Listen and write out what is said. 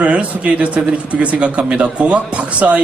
소개해 주셔서 대단히 기쁘게 생각합니다. 공학 박사.